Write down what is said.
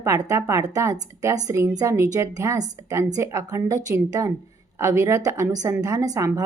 पाडता पाडताच त्या श्रींचा निजध्यास, त्यांचे अखंड चिंतन, अविरत अनुसंधान.